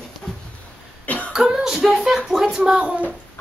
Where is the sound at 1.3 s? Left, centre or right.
Centre.